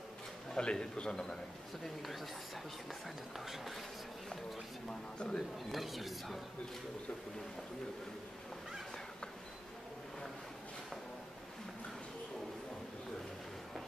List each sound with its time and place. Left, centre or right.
0.6 s a man's voice: left
3.3 s speech: centre
5.2 s a man's voice: centre
5.7 s speech: centre